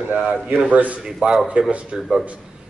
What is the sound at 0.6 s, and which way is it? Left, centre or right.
Speech, right.